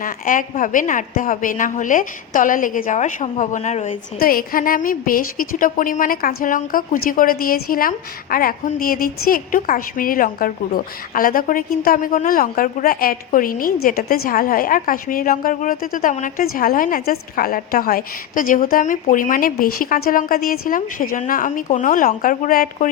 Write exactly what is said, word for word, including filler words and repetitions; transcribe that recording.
না, একভাবে নাড়তে হবে, না হলে তলা লেগে যাওয়ার সম্ভাবনা রয়েছে। তো এখানে আমি বেশ কিছুটা পরিমাণে কাঁচা লঙ্কা কুচি করে দিয়েছিলাম, আর এখন দিয়ে দিচ্ছি একটু কাশ্মীরি লঙ্কার গুঁড়ো। আলাদা করে কিন্তু আমি কোনো লঙ্কার গুঁড়ো অ্যাড করিনি যেটাতে ঝাল হয়, আর কাশ্মীরি লঙ্কার গুঁড়োতে তো তেমন একটা ঝাল হয় না, জাস্ট কালারটা হয়। তো যেহেতু আমি পরিমাণে বেশি কাঁচা লঙ্কা দিয়েছিলাম সেজন্য আমি কোনো লঙ্কার গুঁড়ো অ্যাড করি।